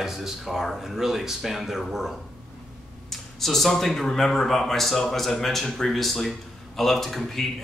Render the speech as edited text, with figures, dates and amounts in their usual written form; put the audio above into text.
This car and really expand their world. So something to remember about myself, as I've mentioned previously, I love to compete.